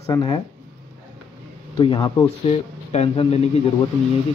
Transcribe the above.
है तो यहाँ पे उससे टेंशन लेने की ज़रूरत नहीं है कि।